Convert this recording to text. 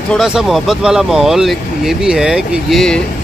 थोड़ा सा मोहब्बत वाला माहौल एक ये भी है कि ये।